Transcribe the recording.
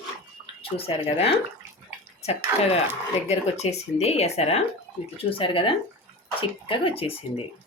చూసారు కదా, చక్కగా దగ్గరకు వచ్చేసింది ఎసర. మీకు చూసారు కదా, చిక్కగా వచ్చేసింది.